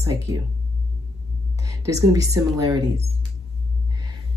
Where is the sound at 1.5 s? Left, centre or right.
Centre.